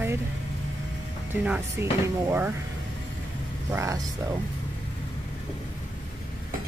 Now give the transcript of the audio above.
Do not see any more brass though.